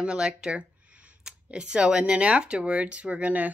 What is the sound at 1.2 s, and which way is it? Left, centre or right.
Speech, centre.